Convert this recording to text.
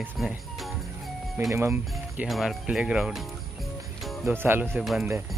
इसमें मिनिमम कि हमारा प्लेग्राउंड 2 सालों से बंद है।